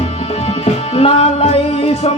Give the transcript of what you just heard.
Na lai.